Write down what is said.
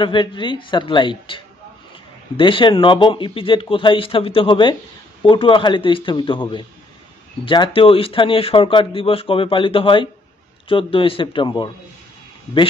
Observatory satellite. দেশের নবম EPZ কোথায় স্থাপিত হবে? পটুয়াখালীতে স্থাপিত হবে। জাতীয় স্থানীয় সরকার দিবস কবে পালিত হয়? 14ই সেপ্টেম্বর।